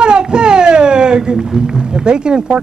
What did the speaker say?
What a pig! The bacon and pork.